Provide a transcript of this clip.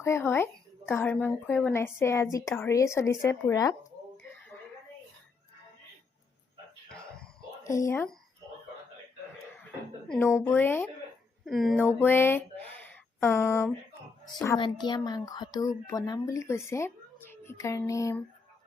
হয়, গাহৰি মাংসই বনাইছে। আজি গাহৰিয়ে চলিছে পূৰা। এয়া নবৌয়ে চুঙাত দিয়া মাংসটো বনাম বুলি কৈছে, সেইকাৰণে।